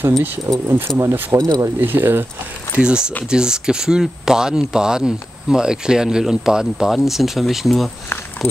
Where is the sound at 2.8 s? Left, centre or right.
Centre.